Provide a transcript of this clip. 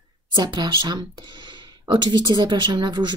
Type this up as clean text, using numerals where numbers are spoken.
Zapraszam. Oczywiście zapraszam na wróżby.